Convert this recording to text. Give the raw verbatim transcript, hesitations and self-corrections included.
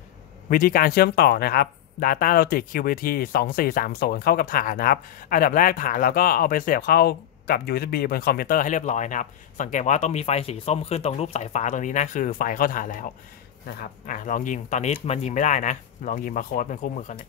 วิธีการเชื่อมต่อนะครับ Data Logic คิว บี ที สองสี่สามศูนย์ เข้ากับฐานนะครับ อันดับแรกฐานเราก็เอาไปเสียบเข้ากับ USB บนคอมพิวเตอร์ให้เรียบร้อยนะครับ สังเกตว่าต้องมีไฟสีส้มขึ้นตรงรูปสายฟ้าตรงนี้นะคือไฟเข้าฐานแล้ว นะครับ อ่ะลองยิง ตอนนี้มันยิงไม่ได้นะ ลองยิงบาร์โค้ดเป็นคู่มือกันเนี่ย